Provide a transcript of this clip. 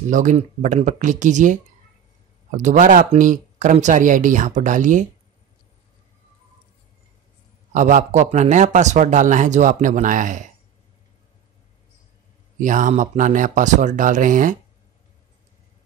Login button पर click कीजिए और दोबारा अपनी कर्मचारी आईडी यहाँ पर डालिए। अब आपको अपना नया पासवर्ड डालना है जो आपने बनाया है। यहाँ हम अपना नया पासवर्ड डाल रहे हैं।